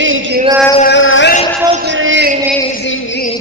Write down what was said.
Zikret, fakrini.